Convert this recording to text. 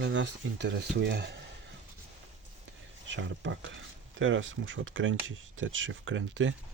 Nas interesuje szarpak. Teraz muszę odkręcić te trzy wkręty.